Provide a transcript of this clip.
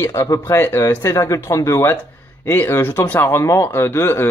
À peu près 7,32 watts et je tombe sur un rendement de